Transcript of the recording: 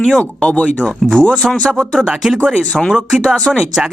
নিয়োগ অবৈধ। ভুয়ো শংসাপত্র দাখিল করে সংরক্ষিত আসনে চাকরি।